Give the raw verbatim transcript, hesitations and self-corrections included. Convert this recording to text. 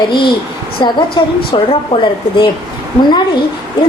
சகச்சரின்னு சொல்கிறா போல இருக்குது. முன்னாடி.